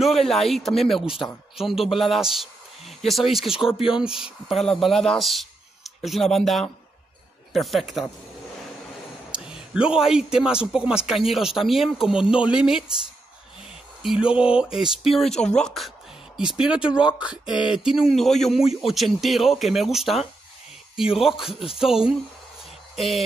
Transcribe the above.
Lorelei también me gusta. Son dos baladas. Ya sabéis que Scorpions, para las baladas, es una banda perfecta. Luego hay temas un poco más cañeros también, como No Limits. Y luego Spirit of Rock. Y Spirit of Rock tiene un rollo muy ochentero que me gusta. Y Rock Zone.